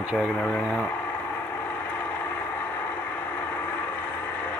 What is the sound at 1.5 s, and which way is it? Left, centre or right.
Vehicle, left.